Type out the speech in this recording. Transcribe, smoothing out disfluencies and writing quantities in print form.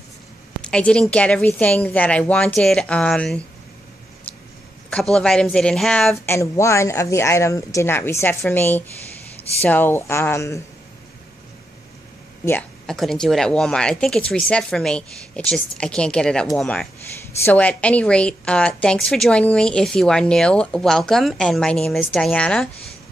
I didn't get everything that I wanted. A couple of items they didn't have, and one of the item did not reset for me. So, yeah, I couldn't do it at Walmart. I think it's reset for me. It's just I can't get it at Walmart. So at any rate, thanks for joining me. If you are new, welcome. And my name is Diana.